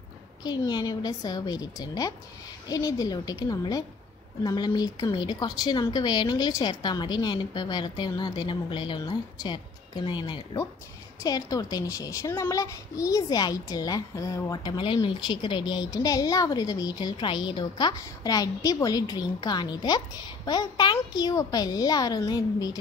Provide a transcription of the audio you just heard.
ഞാനിവിടെ സെർവ് ചെയ്തിട്ടുണ്ട്. ഇനി ഇതിലോട്ടേക്ക് നമ്മൾ മിൽക്ക് മെയ്ഡ് കുറച്ച് നമുക്ക് വേണമെങ്കിൽ ചേർത്താൽ മതി. ഞാനിപ്പോൾ വെറുതെ ഒന്ന് അതിന്റെ മുകളിലൊന്ന് ചേർക്കുന്നതേ ഉള്ളൂ. ചേർത്ത് കൊടുത്തതിന് ശേഷം നമ്മൾ ഈസി ആയിട്ടുള്ള watermelon milk shake ready ആയിട്ടുണ്ട്. എല്ലാവരും ഇത് വീട്ടിൽ ട്രൈ ചെയ്ത് നോക്കുക. ഒരു അടിപൊളി ഡ്രിങ്കാണിത്. അപ്പോൾ thank you. അപ്പോൾ എല്ലാവരും ഒന്ന് വീട്ടിൽ.